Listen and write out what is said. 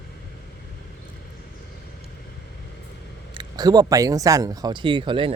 คือบ่ไปจั่งซั้น เข้าที่เขาเลยน่ะ